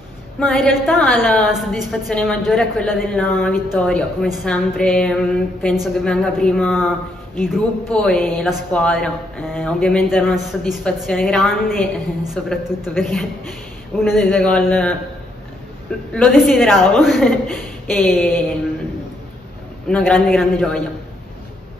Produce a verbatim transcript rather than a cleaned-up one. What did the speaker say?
Ma in realtà la soddisfazione maggiore è quella della vittoria, come sempre penso che venga prima il gruppo e la squadra. Eh, ovviamente è una soddisfazione grande, eh, soprattutto perché uno dei due gol lo desideravo e una grande grande gioia.